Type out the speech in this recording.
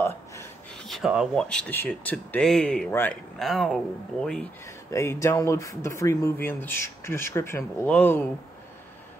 Yeah, I watched the shit today, right now, boy. Hey, download the free movie in the description below.